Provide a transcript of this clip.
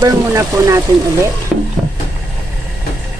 Cover muna po natin ulit.